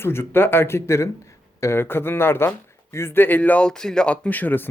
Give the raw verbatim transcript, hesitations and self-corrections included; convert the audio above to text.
Vücutta erkeklerin e, kadınlardan yüzde elli altı ile altmış arasında.